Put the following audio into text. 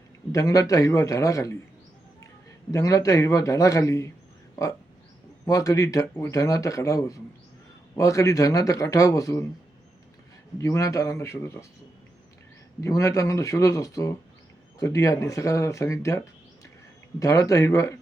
जंगलाच्या हिरव्या झाडाखाली, जंगलाच्या हिरव्या झाडाखाली वा वा कधी धरणाच्या काठावर बसून, वा कधी धरणाच्या काठावर बसून जीवनात आनंद शोधत असतो. जीवनात आनंद शोधत असतो. कधी या निसर्गाच्या सानिध्यात, झाडाच्या हिरव्या.